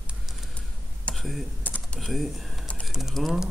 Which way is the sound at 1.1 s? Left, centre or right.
Centre.